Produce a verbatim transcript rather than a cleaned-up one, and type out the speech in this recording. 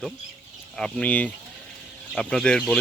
আপনি আপনাদের বলে।